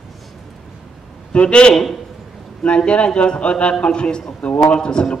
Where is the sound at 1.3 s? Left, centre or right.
Left.